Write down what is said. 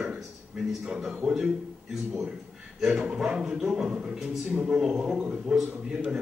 Якості міністра доходів і зборів. Як вам відомо, наприкінці минулого року відбулося об'єднання.